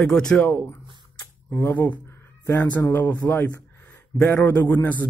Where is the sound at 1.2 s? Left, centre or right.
Left.